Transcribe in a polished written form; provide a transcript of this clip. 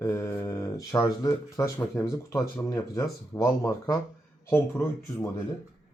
Şarjlı tıraş makinemizin kutu açılımını yapacağız. Wahl marka Home Pro 300 modeli.